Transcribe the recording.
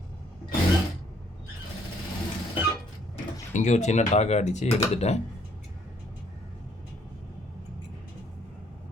இங்கே ஒரு சின்ன டாக்கா அடித்து எடுத்துட்டேன்.